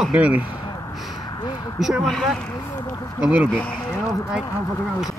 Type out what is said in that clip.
Barely. You sure about that? A little bit. You know, I don't fuck around with.